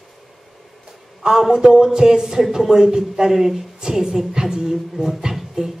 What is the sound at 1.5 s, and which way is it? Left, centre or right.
A man's voice, right.